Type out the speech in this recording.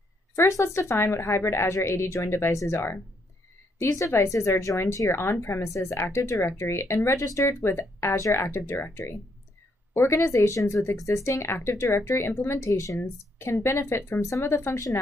First, let's define what hybrid Azure AD joined devices are. These devices are joined to your on-premises Active Directory and registered with Azure Active Directory. Organizations with existing Active Directory implementations can benefit from some of the functionality.